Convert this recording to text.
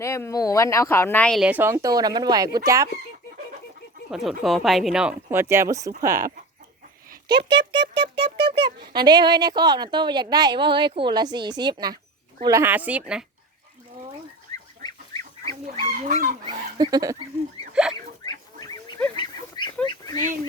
เด้หมูมันเอาเขาในเหลือสองตัวนะมันไหวกูจับ ขอโทษขออภัยพี่น้องหัวใจบ่สุภาพ เก็บเก็บเก็บเก็บเก็บเก็บเก็บอันนี้เฮ้ยในคอกนะโตอยากได้ว่าเฮ้ยคู่ละ40นะคู่ละ50นะ บ่ เขาเลี้ยงบ่ยืน แน่